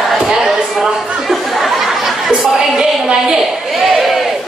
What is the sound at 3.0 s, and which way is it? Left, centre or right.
Speech, centre.